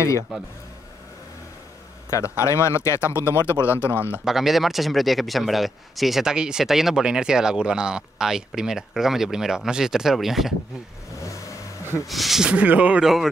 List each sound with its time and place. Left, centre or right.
2.0 s speech: left
4.2 s speech: centre
12.1 s speech: centre
12.4 s speech: centre
13.0 s speech: centre